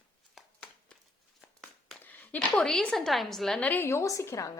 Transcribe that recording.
இப்போ ரீசெண்ட் டைம்ஸ்ல நிறைய யோசிக்கிறாங்க.